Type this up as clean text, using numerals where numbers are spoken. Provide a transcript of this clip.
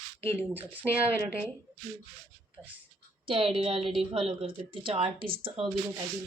गेली चल स्नेहा वेलोटे बस. त्या आयडीला ऑलरेडी फॉलो करते, त्याच्या आर्टिस्ट अभिनेता.